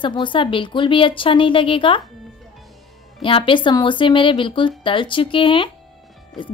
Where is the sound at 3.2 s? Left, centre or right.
Left.